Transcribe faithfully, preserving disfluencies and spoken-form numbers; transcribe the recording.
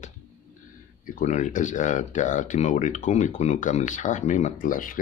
يكونوا الاجزاء تاع كيما وريتكم يكونوا كامل صحاح، mais ما تطلعش.